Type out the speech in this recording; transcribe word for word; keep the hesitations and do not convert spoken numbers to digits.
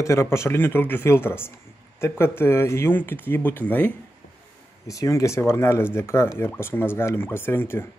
Tai yra pašalinių trukdžių filtras. Taip kad įjunkit jį būtinai. Jis jungiasi varnelės dėka ir paskui mes galim pasirinkti.